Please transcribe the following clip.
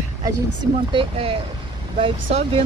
A gente se mantém, vai só vendo.